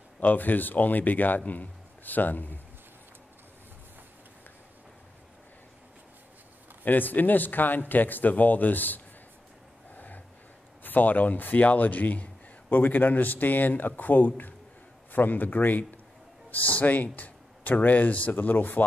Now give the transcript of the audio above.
of his only begotten Son. And it's in this context of all this thought on theology where we can understand a quote from the great Saint Therese of the Little Flower.